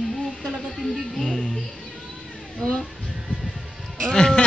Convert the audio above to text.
Buhok talaga tindig. Oh. Oh.